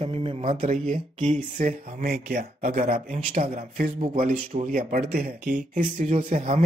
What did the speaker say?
में मत रहिए कि इससे हमें क्या। अगर आप इंस्टाग्राम, फेसबुक वाली स्टोरियां पढ़ते हैं कि इस चीजों से हमें।